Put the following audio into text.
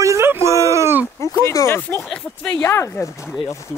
Wow. Hoe kan dat? Jij vlogt echt voor 2 jaar, heb ik het idee af en toe.